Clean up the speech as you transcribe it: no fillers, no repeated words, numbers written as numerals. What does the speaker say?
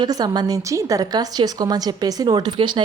సంబంధించి దరఖాస్తు చేసుకోమని చెప్పేసి నోటిఫికేషన్.